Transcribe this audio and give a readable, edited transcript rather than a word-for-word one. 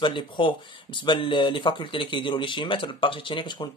Les profs، بالنسبة les facultés اللي كيديروا les schémas، ال partie الثانية كتكون.